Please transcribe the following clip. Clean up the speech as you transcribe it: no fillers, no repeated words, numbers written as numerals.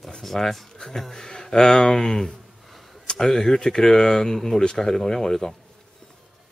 Nej. Hur tycker du Nordiska här i Norge har varit då?